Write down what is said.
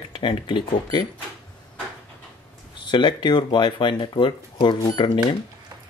And click OK. Select your Wi-Fi network or router name.